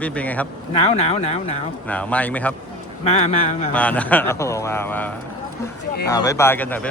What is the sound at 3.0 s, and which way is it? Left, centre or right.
Speech, centre.